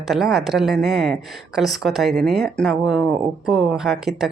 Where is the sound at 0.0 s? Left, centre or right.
Centre.